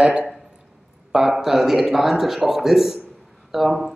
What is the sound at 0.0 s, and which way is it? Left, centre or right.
Speech, centre.